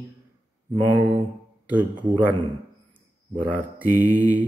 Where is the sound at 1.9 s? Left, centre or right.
Centre.